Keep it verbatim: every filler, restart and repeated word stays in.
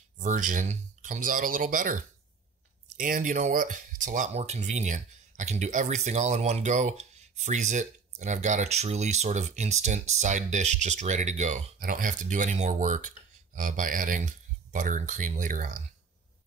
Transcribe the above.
version comes out a little better. And you know what? It's a lot more convenient. I can do everything all in one go, freeze it, and I've got a truly sort of instant side dish just ready to go. I don't have to do any more work, uh, by adding butter and cream later on.